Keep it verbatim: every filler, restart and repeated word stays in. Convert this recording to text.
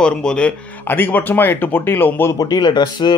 வரும்போது அதிகபட்சமாக எட்டு பொட்டி இல்லை ஒம்பது பொட்டி இல்லை ட்ரெஸ்ஸு.